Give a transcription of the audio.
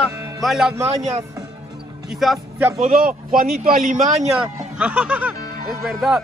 Malas mañas. Quizás se apodó Juanito Alimaña. Es verdad.